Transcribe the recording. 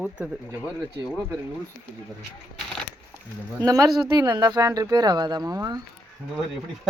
ஊத்துது. இங்க பாரு லட்சி, எவ்வளோ பெரிய நூல் சுத்துது பாரு. இங்க பாரு. இந்த மாதிரி சுற்றி இருந்தா ஃபேன் ரிப்பேர் ஆகாதா மாமா? இந்த மாதிரி எப்படி?